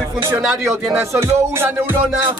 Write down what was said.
Funcionario, tiene solo una neurona.